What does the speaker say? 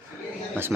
Mas.